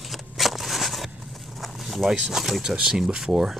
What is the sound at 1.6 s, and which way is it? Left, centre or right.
Speech, centre.